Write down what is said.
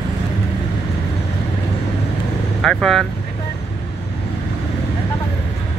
Ivan.